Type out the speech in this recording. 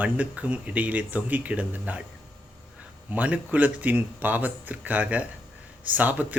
மண்ணுக்கும் இடையிலே தொங்கி கிடந்த நாள். மனுக்குலத்தின் பாவத்திற்காக சாபத்திற்கு.